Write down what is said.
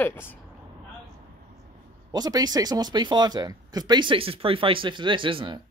What's a B6 and what's a B5 then? Because B6 is pre-facelift to this, isn't it?